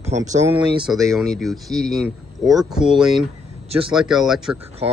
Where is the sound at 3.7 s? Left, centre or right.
Centre.